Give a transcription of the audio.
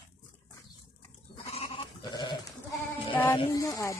Dami nyo ah.